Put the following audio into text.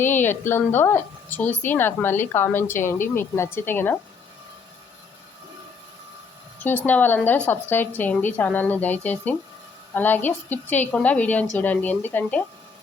ఎట్లుందో చూసి నాకు మళ్ళీ కామెంట్ చేయండి మీకు నచ్చితే గన. చూసిన వాళ్ళందరూ సబ్స్క్రైబ్ చేయండి ఛానల్ని దయచేసి. అలాగే స్కిప్ చేయకుండా వీడియోని చూడండి, ఎందుకంటే.